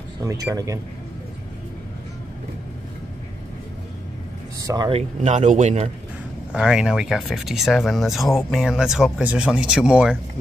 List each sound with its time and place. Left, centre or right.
0.2 s speech: centre
4.6 s speech: centre
6.5 s speech: centre